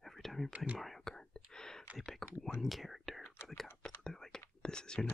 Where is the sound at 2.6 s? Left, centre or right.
Centre.